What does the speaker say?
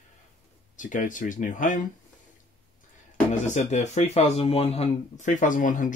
To go to his new home. And as I said, they're 3,100.